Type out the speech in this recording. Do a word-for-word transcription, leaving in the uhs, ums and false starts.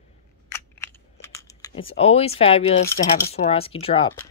It's always fabulous to have a Swarovski drop.